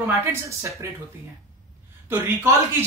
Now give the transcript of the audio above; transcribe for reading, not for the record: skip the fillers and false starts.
Chromatids separate होती हैं। तो रिकॉल कीजिए।